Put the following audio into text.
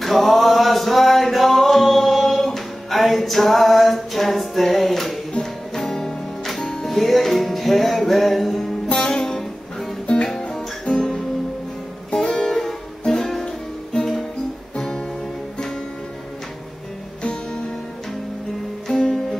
'Cause I know I just can't stay here in heaven.